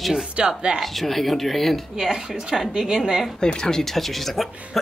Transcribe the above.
You stop that. She's trying to hang on to your hand. Yeah, she was trying to dig in there. Every time she touches her, she's like, what?